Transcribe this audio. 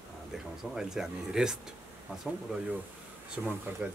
देखाउँछौँ। अहिले चाहिँ हामी रेस्टमा छौँ र यो सुमन खड्का।